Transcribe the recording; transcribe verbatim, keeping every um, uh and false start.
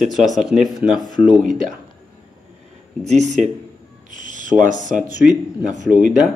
Soixante-neuf nan Florida. dix-sept soixante-huit nan Florida.